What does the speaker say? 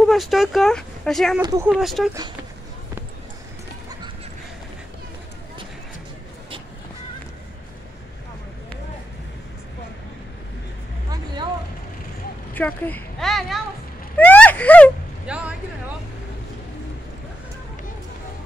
Хубава стойка. А сега има по-хубава стойка. Чакай. Е, няма. Яла, Ангела, ела.